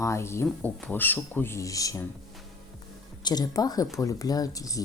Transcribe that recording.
Їм у пошуку їжі. Черепахи полюбляють.